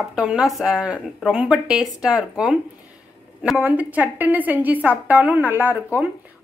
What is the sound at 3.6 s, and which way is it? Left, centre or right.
A woman's voice, right.